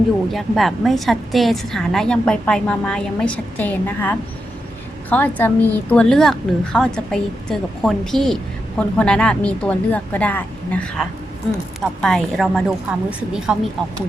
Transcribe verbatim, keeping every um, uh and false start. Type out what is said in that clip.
อยู่ยังแบบไม่ชัดเจนสถานะยังไปไปมามายังไม่ชัดเจนนะคะ เขาอาจจะมีตัวเลือกหรือเขาอาจจะไปเจอกับคนที่คนคนนั้นอะมีตัวเลือกก็ได้นะคะอืมต่อไปเรามาดูความรู้สึกที่เขามีต่อคุณ